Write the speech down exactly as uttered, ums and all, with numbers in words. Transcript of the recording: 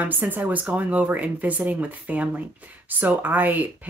Um, since I was going over and visiting with family. So I